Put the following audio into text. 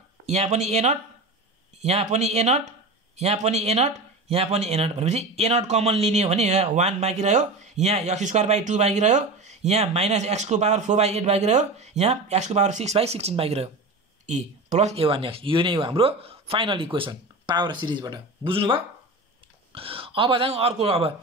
यहाँ पनि ए नट, यहाँ पनि ए नट, यहाँ पनि ए नट, यहाँ पनि ए नट भनेपछि ए not common लिने हो भने यहाँ वान बाँकी रह्यो, यहाँ x square by two बाँकी रह्यो, यहाँ माइनस एक्सको power 4 by 8 बाँकी रह्यो, यहाँ एक्सको पावर 6 बाई 16 बाँकी रह्यो, ए plus A one x. यो नै हो हाम्रो final equation power सिरिजबाट, बुझ्नुभयो? अब जाउँ अर्को। अब।